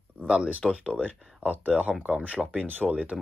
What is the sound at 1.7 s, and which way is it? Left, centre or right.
Speech, right.